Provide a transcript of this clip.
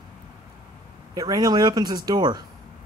It randomly opens its door.